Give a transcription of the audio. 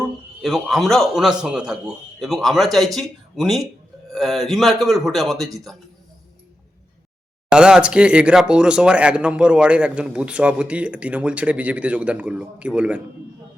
এবং আমরা ওনার সঙ্গে থাকব এবং আমরা চাইছি উনি রিমার্কেবল ভোটে আমাদের জিতান। দাদা, আজকে এগরা পৌরসভার ১ নম্বর ওয়ার্ডের একজন বুথ সভাপতি তৃণমূল ছেড়ে বিজেপিতে যোগদান করলো, কি বলবেন?